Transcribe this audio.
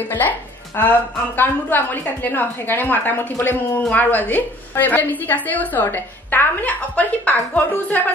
পেলাই, কাৰণ মোৰতো আঙুলি কাটিলে ন, সেইকাৰণে মই আটা মঠিবলৈ মোৰ নোৱাৰো আজি। আৰু এইফালে মিচিক আছেই ওচৰতে, তাৰমানে অকল সি পাকঘৰটোৰ ওচৰে।